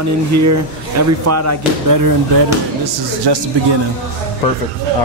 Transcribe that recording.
In here, every fight I get better and better, and this is just the beginning. Perfect.